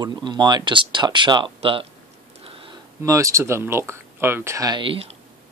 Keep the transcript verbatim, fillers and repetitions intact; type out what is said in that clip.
Might just touch up, but most of them look okay.